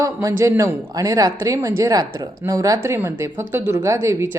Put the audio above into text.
म्हणजे 9 आणि रात्री म्हणजे रात्र. नवरात्रीमध्ये फक्त दुर्गा देवीच्या.